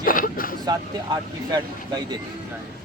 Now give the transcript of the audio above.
7 ते 8 ही फॅट गाई देते.